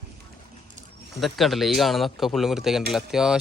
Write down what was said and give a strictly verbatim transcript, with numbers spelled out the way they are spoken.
ഇതൊക്കെ ഉണ്ടല്ലേ, ഈ കാണുന്നൊക്കെ ഫുള്ള് വൃത്തിയാക്കിയിട്ടുണ്ടല്ലോ അത്യാവശ്യം.